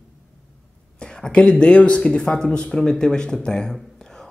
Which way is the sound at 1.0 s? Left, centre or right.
Centre.